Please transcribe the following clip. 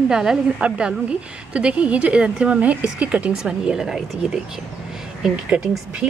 डाला, लेकिन अब डालूंगी। तो देखिए ये जो एरेंथेमम है इसकी कटिंग्स मैंने ये लगाई थी, ये देखिए इनकी कटिंग्स भी।